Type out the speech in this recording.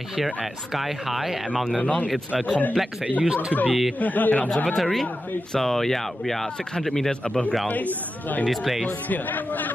Here at Sky High at Mount Ngunawal. It's a complex that used to be an observatory. So yeah, we are 600 meters above ground in this place.